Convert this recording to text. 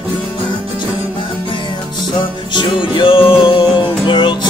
You don't have to take my pants off, show your world.